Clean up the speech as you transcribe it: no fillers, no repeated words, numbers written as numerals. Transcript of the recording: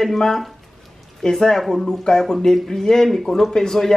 Tellement eza ya koluka ya kodébrouiller mikolo mpe ezoya.